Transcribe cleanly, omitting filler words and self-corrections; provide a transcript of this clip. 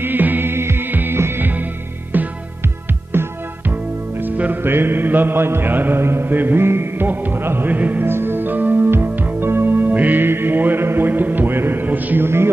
Desperté en la mañana y te vi otra vez. Mi cuerpo y tu cuerpo se unieron.